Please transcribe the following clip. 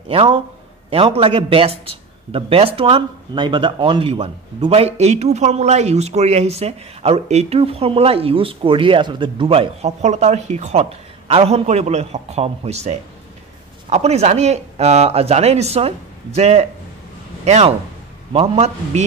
এওঁক লাগে best, the best one নাইবা the only one. Dubai এইটো ফৰ্মুলা ইউজ কৰি আহিছে আৰু এইটো ফৰ্মুলা ইউজ কৰিয়ে আচলতে ডুবাই সফলতাৰ শীৰ্ষত আৰোহণ কৰিবলৈ সক্ষম হৈছে। আপুনি জানেই নিশ্চয় যে এওঁ মহম্মদ বিন।